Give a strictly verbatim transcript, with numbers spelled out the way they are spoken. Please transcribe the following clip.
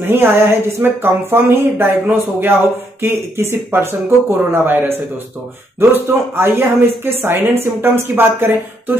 नहीं आया है जिसमें कंफर्म ही डायग्नोस हो गया हो कि किसी पर्सन को कोरोना वायरस है। दोस्तों दोस्तों आइए हम इसके sign and symptoms की बात करें तो।